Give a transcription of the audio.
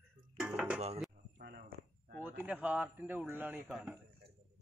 പോത്തിന്റെ ഹാർട്ടിന്റെ ഉള്ളിലാണ് ഈ കാണുന്നത്.